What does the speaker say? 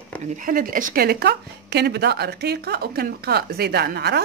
يعني بحال هاد الاشكال هكا كنبدا رقيقه وكنبقى زايدة نعراض.